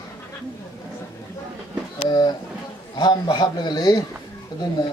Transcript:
ꯑꯍꯥꯟꯕ ꯍꯥꯞꯂꯒ ꯂꯩ꯫ ꯑꯗꯨꯅ꯫